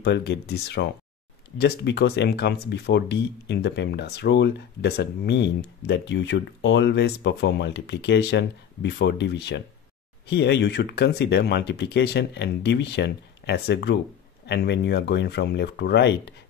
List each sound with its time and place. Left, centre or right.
0.0 s speech: left